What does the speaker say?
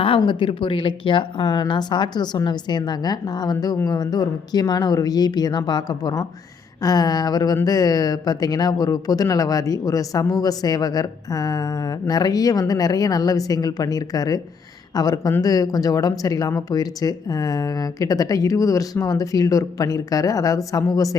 நான் உங்கள் திருப்பூர் இலக்கியா. நான் ஷார்ட்ஸில் சொன்ன விஷயந்தாங்க. நான் வந்து உங்கள் வந்து ஒரு முக்கியமான ஒரு விஐபியை தான் பார்க்க போகிறோம். அவர் வந்து பார்த்திங்கன்னா ஒரு பொதுநலவாதி, ஒரு சமூக சேவகர். நிறைய வந்து நிறைய நல்ல விஷயங்கள் பண்ணியிருக்காரு. அவருக்கு வந்து கொஞ்சம் உடம்பு சரியில்லாமல் போயிடுச்சு. கிட்டத்தட்ட 20 வருஷமாக வந்து ஃபீல்டு ஒர்க் பண்ணியிருக்காரு. அதாவது சமூக.